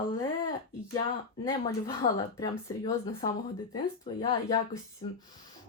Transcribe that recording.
Але я не малювала прям серйозно з самого дитинства. Я якось.